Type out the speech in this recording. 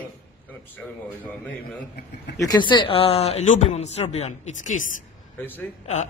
Gonna sell him while he's on me, man. You can say ljubim on Serbian. It's kiss. How you say?